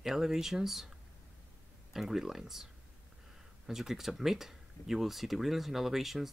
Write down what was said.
Elevations and Gridlines. Once you click submit, you will see the gridlines and elevations.